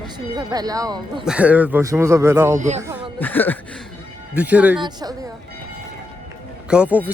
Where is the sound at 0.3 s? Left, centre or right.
Centre.